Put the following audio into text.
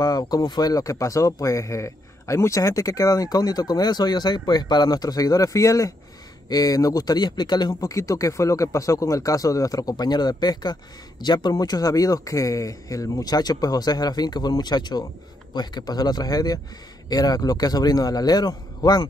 Cómo fue lo que pasó, pues hay mucha gente que ha quedado incógnito con eso. Yo sé, pues para nuestros seguidores fieles, nos gustaría explicarles un poquito qué fue lo que pasó con el caso de nuestro compañero de pesca. Ya por muchos sabidos que el muchacho, pues José Serafín, que fue el muchacho pues que pasó la tragedia, era lo que es sobrino del alero, Juan.